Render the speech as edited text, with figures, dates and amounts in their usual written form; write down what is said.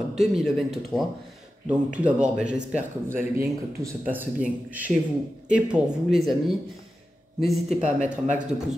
2023. Donc tout d'abord, j'espère que vous allez bien, que tout se passe bien chez vous et pour vous les amis. N'hésitez pas à mettre un max de pouces.